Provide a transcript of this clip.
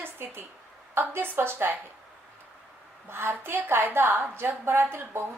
स्थिती अगदी स्पष्ट आहे. भारतीय कायदा जगभरातील.